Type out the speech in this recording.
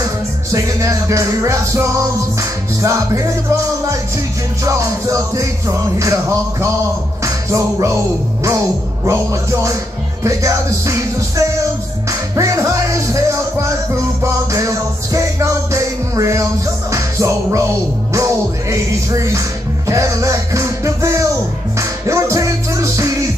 Singing that dirty rap songs. Stop here the bomb like Cheech and Chong. Sell tapes from here to Hong Kong. So roll, roll, roll my joint. Pick out the season stems. Being high as hell, find food on Dale, skating on Dayton rims. So roll, roll the 83 Cadillac Coupe de Ville. There were tapes in the CD.